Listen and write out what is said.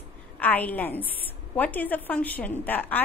Eye lens. What is the function? The